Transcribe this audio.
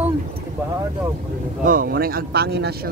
Oh, mo ning Agpangi National.